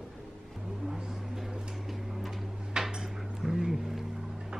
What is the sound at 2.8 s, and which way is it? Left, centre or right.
Dishes, centre.